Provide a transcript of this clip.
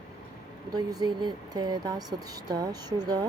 Bu da 150 TL'den satışta. Şurada.